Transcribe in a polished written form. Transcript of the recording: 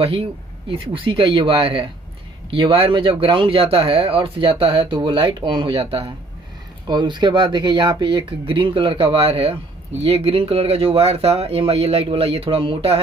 वही उसी का ये वायर है। ये वायर में जब ग्राउंड जाता है, अर्थ जाता है, तो वो लाइट ऑन हो जाता है। और उसके बाद देखिए यहाँ पे एक ग्रीन कलर का वायर है। ये ग्रीन कलर का जो वायर था MIA light वाला, ये थोड़ा मोटा है।